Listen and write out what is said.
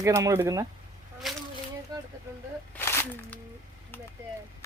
നമ്മൾ എടുക്കുന്നത് നമ്മൾ മുരിങ്ങക്ക എടുത്തിട്ടുണ്ട്, മറ്റേ.